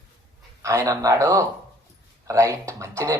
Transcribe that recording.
ఆయన అన్నాడు, రైట్, మంచిదే.